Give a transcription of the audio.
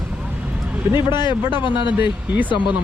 പിന്നെ ഇവിടെ എവിടെ വന്നാലും ദേ ഈ സംഭവം.